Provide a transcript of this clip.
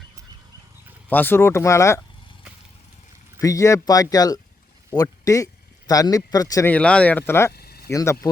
பசு ரூட்டு மேலே பிஏ பாய்க்கால் ஒட்டி தண்ணி பிரச்சனை இல்லாத இடத்துல இந்த.